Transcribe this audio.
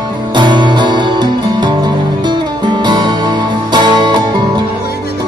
(no speech)